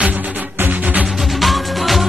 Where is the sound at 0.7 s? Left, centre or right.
Right.